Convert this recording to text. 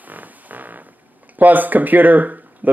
Plus, computer, the